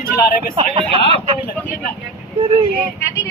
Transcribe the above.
चिल्ला रहे।